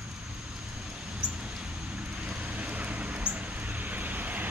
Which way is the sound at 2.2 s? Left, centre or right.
Right.